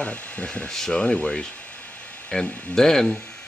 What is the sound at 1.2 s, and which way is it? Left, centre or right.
Speech, left.